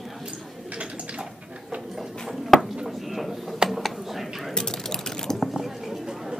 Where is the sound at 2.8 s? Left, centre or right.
Centre.